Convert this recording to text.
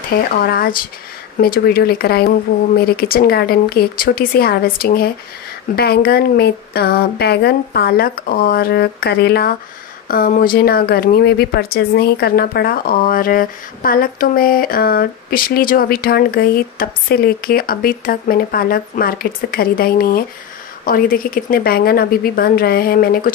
है और आज मैं जो वीडियो लेकर आई हूँ वो मेरे किचन गार्डन की एक छोटी सी हार्वेस्टिंग है। बैंगन, पालक और करेला मुझे ना गर्मी में भी परचेज़ नहीं करना पड़ा। और पालक तो मैं पिछली जो अभी ठंड गई तब से लेके अभी तक मैंने पालक मार्केट से ख़रीदा ही नहीं है। और ये देखिए कितने बैंगन अभी भी बन रहे हैं। मैंने कुछ